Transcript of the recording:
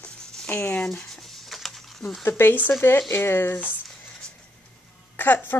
And the base of it is cut from